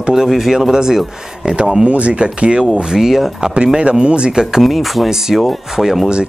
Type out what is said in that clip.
Altura eu vivia no Brasil. Então a música que eu ouvia, a primeira música que me influenciou foi a música